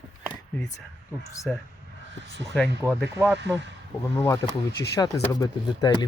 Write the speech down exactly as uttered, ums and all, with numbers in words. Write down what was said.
Дивіться, тут все сухенько, адекватно. Повимивати, повичищати, зробити детейлінг.